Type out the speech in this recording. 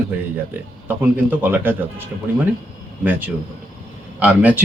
হয়ে যাবে, তখন কিন্তু কলাটা যথেষ্ট পরিমাণে ম্যাচিওর হবে। আর ম্যাচিওর।